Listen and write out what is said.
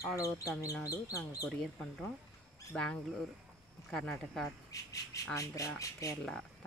All over Tamil Nadu நாங்கள் courier பண்ணுறோம். பெங்களூர், கர்நாடகா, ஆந்திரா, கேரளா.